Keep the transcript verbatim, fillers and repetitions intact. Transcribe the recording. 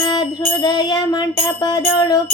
ಹೃದಯ ಮಂಟಪದೊಳು.